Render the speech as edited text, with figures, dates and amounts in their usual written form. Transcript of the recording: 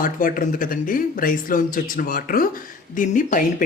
Hot water ఉంది కదండి, రైస్లోంచి వచ్చిన వాటరు, దీన్ని పైన.